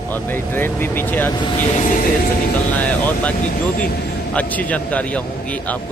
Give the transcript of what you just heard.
और मेरी ट्रेन भी पीछे आ चुकी है, इसी ट्रेन से निकलना है। और बाकी जो भी अच्छी जानकारियाँ होंगी आपको।